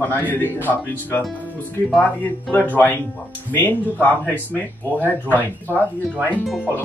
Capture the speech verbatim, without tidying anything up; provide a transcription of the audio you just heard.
बनाई है, देखिए हाफ इंच का। उसके बाद ये पूरा ड्राइंग हुआ। मेन जो काम है इसमें वो है ड्राइंग। बाद ये ड्राइंग को फॉलो।